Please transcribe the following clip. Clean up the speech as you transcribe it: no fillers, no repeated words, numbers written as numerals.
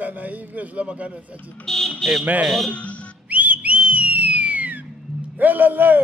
Na inwi hezwiḽa makani sa tshita. Amen. Helele.